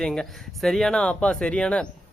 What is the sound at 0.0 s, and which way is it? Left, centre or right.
Speech, centre.